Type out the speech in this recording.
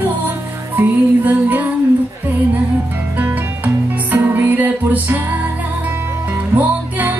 Vidaleando pena, subiré por Xala, monte.